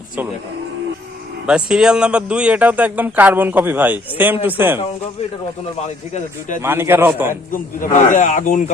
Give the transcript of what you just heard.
চলুন ভাই, serial number 2, এটাও তো একদম কার্বন কপি ভাই, same to same. এটা রতনের মালিক, ঠিক আছে, দুইটা মানিক আর রতন। একদম দুইটা আগুন।